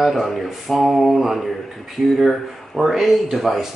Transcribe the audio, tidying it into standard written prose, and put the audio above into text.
on your phone, on your computer, or any device.